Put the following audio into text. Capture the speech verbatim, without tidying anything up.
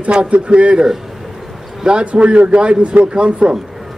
Talk to Creator. That's where your guidance will come from.